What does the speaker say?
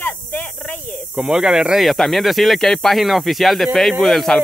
De Reyes. Como Olga de Reyes. También decirle que hay página oficial de Facebook del Salvador.